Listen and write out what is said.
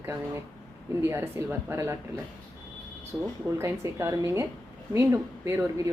இருக்காங்கங்க இந்திய அரசியல் வரலாற்றில். So gold coin சேர்க்க ஆரம்பிங்க. மீண்டும் வேறொரு வீடியோ.